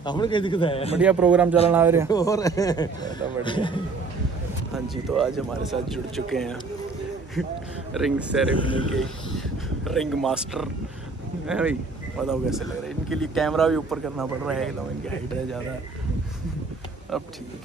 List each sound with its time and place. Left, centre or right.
0.0 s speech: centre
0.9 s speech: centre
2.0 s speech: centre
4.7 s speech: centre
17.1 s speech: centre